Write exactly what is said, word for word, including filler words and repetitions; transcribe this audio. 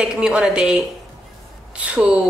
Take me on a date to.